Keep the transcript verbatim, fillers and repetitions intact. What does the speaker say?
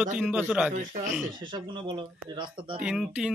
তিন বছর আগে। সেসবগুলো বলো, যে রাস্তার ধার। তিন তিন।